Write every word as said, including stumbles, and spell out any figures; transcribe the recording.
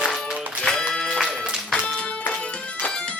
Jen.